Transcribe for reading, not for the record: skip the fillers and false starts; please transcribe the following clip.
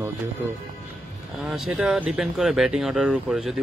যেহেতু সেটা ডিপেন্ড করে ব্যাটিং অর্ডারের উপরে। যদি